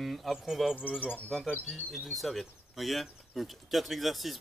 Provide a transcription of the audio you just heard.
Après, on va avoir besoin d'un tapis et d'une serviette. Ok? Donc 4 exercices.